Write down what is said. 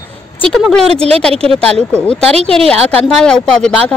ಚಿಕ್ಕಮಗಳೂರು ಜಿಲ್ಲೆ ತರೀಕೆರೆ ತಾಲೂಕು ತರೀಕೆರೆಯ ಕಂದಾಯ ಉಪ ವಿಭಾಗ.